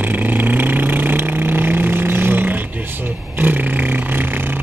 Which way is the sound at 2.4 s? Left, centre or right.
Right.